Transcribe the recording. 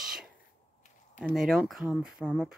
And they don't come from a